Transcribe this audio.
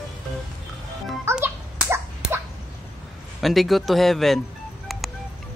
Oh yeah. When they go to heaven.